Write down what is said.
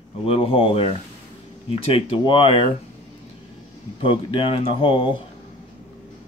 A little hole there. You take the wire, you poke it down in the hole.